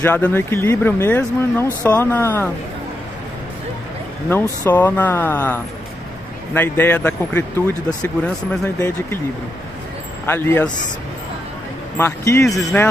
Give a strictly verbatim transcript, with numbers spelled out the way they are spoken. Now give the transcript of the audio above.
Forjada no equilíbrio mesmo, não só na não só na na ideia da concretude, da segurança, mas na ideia de equilíbrio. Ali as marquises, né?